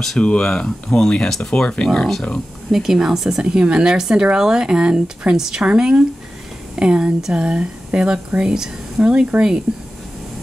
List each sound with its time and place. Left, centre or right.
0.2 s speech: centre
2.0 s speech: centre
2.7 s speech: centre